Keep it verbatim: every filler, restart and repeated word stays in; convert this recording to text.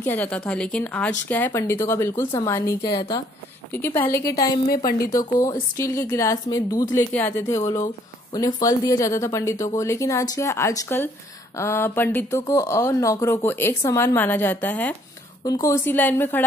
किया जाता था। लेकिन आज क्या है, पंडितों का बिल्कुल सम्मान नहीं किया जाता, क्योंकि पहले के टाइम में पंडितों को स्टील के गिलास में दूध लेके आते थे वो लोग, उन्हें फल दिया जाता था पंडितों को। लेकिन आज क्या है, आजकल पंडितों को और नौकरों को एक समान माना जाता है, उनको उसी लाइन में खड़ा।